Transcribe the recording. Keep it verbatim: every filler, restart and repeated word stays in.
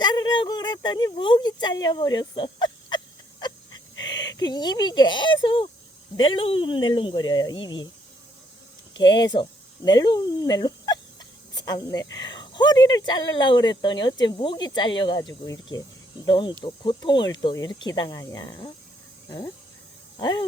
자르라고 그랬더니 목이 잘려버렸어. 그 입이 계속 낼름낼름거려요. 입이 계속 낼름낼름. 참네. 허리를 자르려고 그랬더니 어째 목이 잘려가지고 이렇게 넌 또 고통을 또 이렇게 당하냐. 어? 아유.